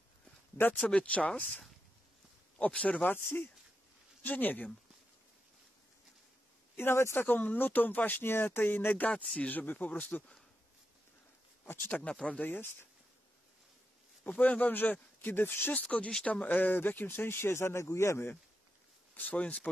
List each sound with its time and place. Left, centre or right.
0.6 s speech: left
2.6 s speech: left
4.2 s speech: left
6.8 s speech: left
7.2 s speech: left
11.6 s speech: left
11.9 s speech: left
14.4 s speech: left
15.7 s speech: left
16.3 s speech: left
19.1 s speech: left